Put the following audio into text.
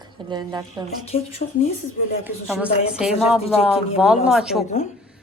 Ellerini dert görmesin. Ya kek çok, niye siz böyle yapıyorsunuz? Ama Şimdi dayı Sevim abla, kızacak, diyecek ki niye böyle az vallahi çok. koydun?